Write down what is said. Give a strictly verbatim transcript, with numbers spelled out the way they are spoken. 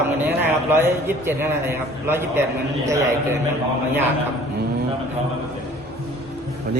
วันนี้นะครับร้อยยี่สิบเจ็ดนั่นอะไรครับร้อยยี่สิบแปดมันจะใหญ่เกินครับมันยากครับ อืม วันนี้